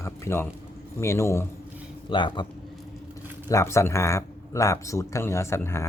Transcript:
ครับพี่น้องเมนู ลาบครับ ลาบสันหาครับลาบสูตรทั้งเหนือสรรหา